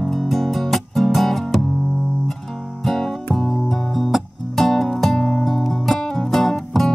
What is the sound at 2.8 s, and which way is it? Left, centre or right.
Music, centre.